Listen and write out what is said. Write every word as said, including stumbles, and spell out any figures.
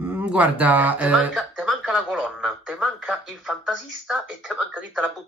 Guarda, te, manca, te manca la colonna, te manca il fantasista e te manca chi te la butta.